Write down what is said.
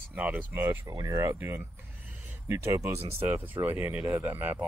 Not as much, but when you're out doing new topos and stuff, it's really handy to have that map